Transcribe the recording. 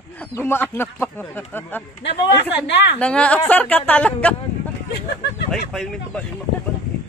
Gumaan na pa. Nabawasan na. Nangaasar ka talaga. Ay, pailmin to ba? Ilma ko ba?